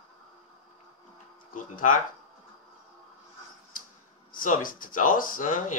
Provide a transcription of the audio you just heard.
Guten Tag. So, wie sieht's jetzt aus?